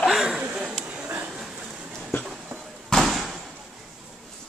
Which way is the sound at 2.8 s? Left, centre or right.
Centre.